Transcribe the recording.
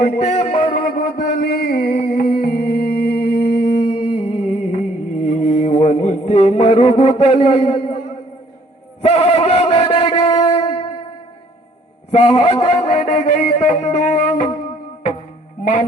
ವನಿತೆ ಮರುಗುತ್ತಲಿ, ವನಿತೆ ಮರುಗುತ್ತಲಿ, ಸಹಜ ನಡೆಗೆ, ಸಹಜ ನಡೆಗೈ ತಂದು.